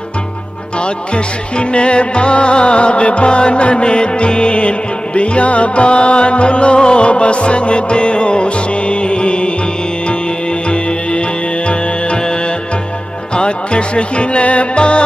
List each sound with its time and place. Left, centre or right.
0.7 s music: left
10.7 s music: left